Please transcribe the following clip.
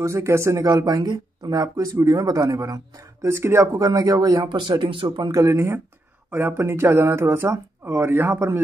तो उसे कैसे निकाल पाएंगे तो मैं आपको इस वीडियो में बताने वाला हूँ। तो इसके लिए आपको करना क्या होगा, यहाँ पर सेटिंग्स ओपन कर लेनी है और यहाँ पर नीचे आ जाना है थोड़ा सा, और यहाँ पर मिल